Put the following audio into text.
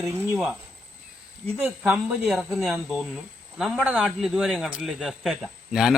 റിങ്ങിവ ഇത് കമ്പനി ഇറക്കുന്നതാണെന്ന് തോന്നുന്നു. നമ്മുടെ നാട്ടിൽ ഇതുവരെ കണ്ടിട്ടില്ല. ഇത് എസ്റ്റേറ്റാ. ഞാൻ.